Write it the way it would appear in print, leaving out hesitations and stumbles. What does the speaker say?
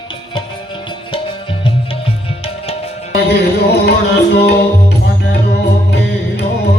હિલોળતો મનડો.